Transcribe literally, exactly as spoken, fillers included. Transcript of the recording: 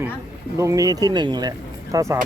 ลูกนี้ที่หนึ่งแหละ ถ้าสาม